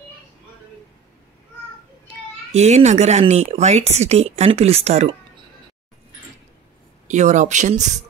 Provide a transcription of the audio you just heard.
ఏ నగరాన్ని white city అని పిలుస్తారు? Your options.